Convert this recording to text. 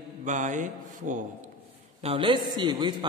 by 4. Now let's see with